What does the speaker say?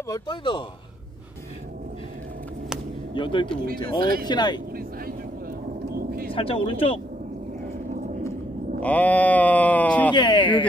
말단이다. 8개 모으지. 오, 핀하이. 살짝 오른쪽. 아. 7개.